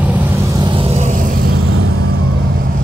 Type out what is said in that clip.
(no speech)